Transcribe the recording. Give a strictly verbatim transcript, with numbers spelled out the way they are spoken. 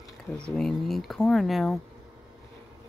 'Cause we need corn now.